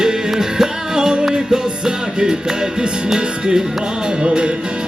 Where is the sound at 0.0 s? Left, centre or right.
Centre.